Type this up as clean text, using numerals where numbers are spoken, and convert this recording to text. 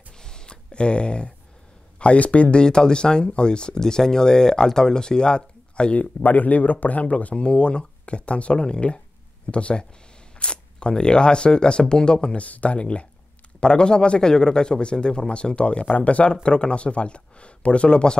High Speed Digital Design o diseño de alta velocidad. Hay varios libros, por ejemplo, que son muy buenos, que están solo en inglés. Entonces, cuando llegas a ese punto, pues necesitas el inglés. Para cosas básicas yo creo que hay suficiente información todavía. Para empezar, creo que no hace falta. Por eso lo he pasado.